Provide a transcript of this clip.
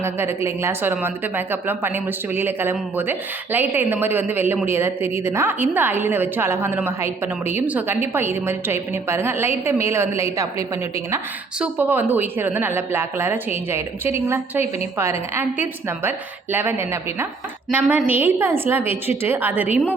அங்கங்கே இருக்கு இல்லைங்களா? ஸோ நம்ம வந்துட்டு மேக்கப்லாம் பண்ணி முடிச்சுட்டு வெளியில் கிளம்பும்போது லைட்டாக இந்த மாதிரி வந்து வெள்ளை முடியாதா தெரியுதுன்னா இந்த ஐலைனர் வச்சு அழகாக வந்து நம்ம ஹைட் பண்ண முடியும். ஸோ கண்டிப்பாக இது மாதிரி ட்ரை பண்ணி பாருங்கள். லைட்டாக மேலே வந்து லைட்டாக அப்ளை பண்ணி விட்டிங்கன்னா சூப்பராக வந்து ஒயிட் ஹேர் வந்து நல்லா பிளாக் கலராக சேஞ்ச் ஆகிடும். சரிங்களா? ட்ரை பண்ணி பாருங்கள். And tips number 11 என்ன அப்படின்னா, நம்ம நெயில் பேல்ஸ்லாம் வச்சுட்டு அதை ரிமூவ்